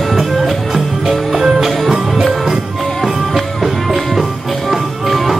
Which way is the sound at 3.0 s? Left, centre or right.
Centre.